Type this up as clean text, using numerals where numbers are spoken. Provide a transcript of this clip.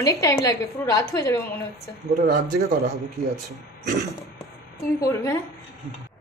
অনেক টাইম লাগবে, পুরো রাত হয়ে যাবে মনে হচ্ছে। গোটা রাত জেগে করা হবে, কি আছে। তুমি করবে? হ্যাঁ।